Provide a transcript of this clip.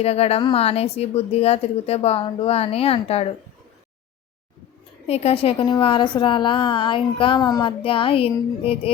తిరగడం మానేసి బుద్ధిగా తిరిగితే బావుండు అని అంటాడు. ఇక శకుని వారసురాలా, ఇంకా మా మధ్య.